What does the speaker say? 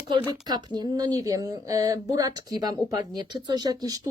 Cokolwiek kapnie, no nie wiem, buraczki Wam upadnie, czy coś jakiś.